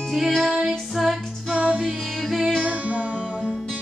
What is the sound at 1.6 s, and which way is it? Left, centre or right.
Music, right.